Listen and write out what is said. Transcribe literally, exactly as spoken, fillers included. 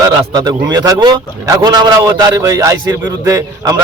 রাস্তাতে ঘুমিয়ে থাকবো। এখন আমরা ও তার ওই আইসির বিরুদ্ধে আমরা।